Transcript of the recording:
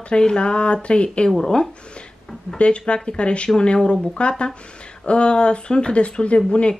3 la 3 euro. Deci, practic, are și 1 euro bucata. Sunt destul de bune.